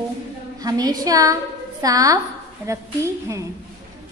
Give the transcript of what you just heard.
हमेशा साफ रखती हैं।